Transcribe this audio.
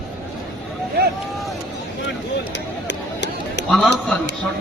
Al Ansari shot.